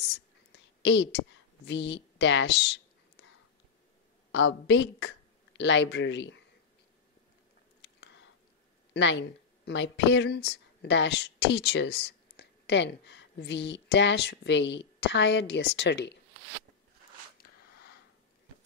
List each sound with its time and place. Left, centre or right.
0.8 s a woman's voice: left
4.3 s speech: left
7.8 s biting: left
8.9 s speech: left